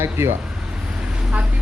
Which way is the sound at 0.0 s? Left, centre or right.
Right.